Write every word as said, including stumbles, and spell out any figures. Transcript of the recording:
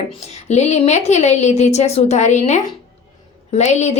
લીલી મેથી લઈ લીધી છે, સુધારીને લઈ લીધી.